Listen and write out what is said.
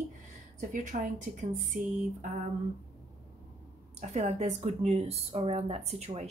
So if you're trying to conceive, I feel like there's good news around that situation.